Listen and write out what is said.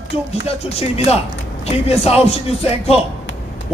종 기자 출신입니다. KBS 9시 뉴스 앵커.